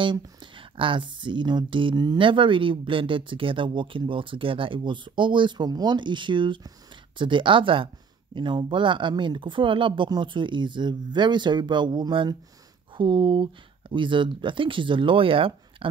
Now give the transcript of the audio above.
As you know, they never really blended together, working well together. It was always from one issue to the other. You know, Kofoworola Bucknor is a very cerebral woman who is I think she's a lawyer.